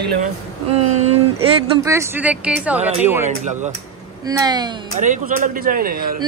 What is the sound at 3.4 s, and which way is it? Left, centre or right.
Speech, right.